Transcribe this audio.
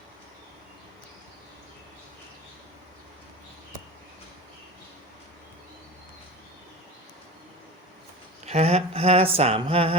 53 55.